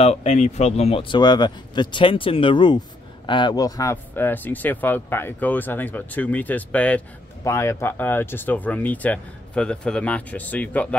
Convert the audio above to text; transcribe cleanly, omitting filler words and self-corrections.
Without any problem whatsoever. The tent in the roof will have, so you can see how far back it goes. I think it's about 2 meters bed by about just over a meter for the mattress. So you've got that.